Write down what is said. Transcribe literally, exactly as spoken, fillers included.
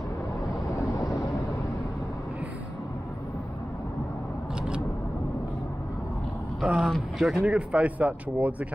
Um, do you reckon you could face that towards the